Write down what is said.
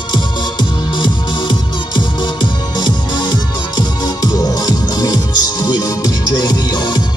You're in the mix with DJ Neon.